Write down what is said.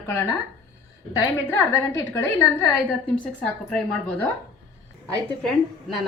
ಮಾಡ್ಕೊಳ್ಳೋಣ. ಟೈಮ್ ಇದ್ದರೆ ಅರ್ಧ ಗಂಟೆ ಇಟ್ಕೊಳ್ಳಿ, ಇಲ್ಲಾಂದರೆ 5-10 ನಿಮಿಷಕ್ಕೆ ಸಾಕು, ಫ್ರೈ ಮಾಡ್ಬೋದು. ಆಯಿತು ಫ್ರೆಂಡ್, ನಾನು.